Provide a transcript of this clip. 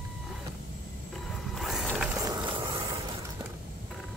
(no speech)